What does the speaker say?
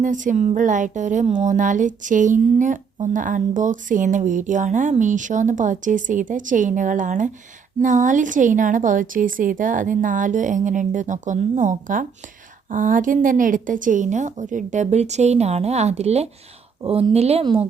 ഇന്ന് സിമ്പിളായിട്ടൊരു മൂന്നാല് ചെയിന് ഒന്ന് അൺബോക്സ് ചെയ്യുന്ന വീഡിയോ ആണ്. മീഷോന്ന് പർച്ചേസ് ചെയ്ത ചെയിനുകളാണ്. 4 ചെയിനാണ് പർച്ചേസ് ചെയ്തത്. അത് 4 എങ്ങനെയുണ്ട് എന്നൊക്കെ ഒന്ന് നോക്കാം. ആദ്യം തന്നെ എടുത്ത ചെയിന് ഒരു ഡബിൾ ചെയിനാണ്. അതിൽ ഒന്നിൽ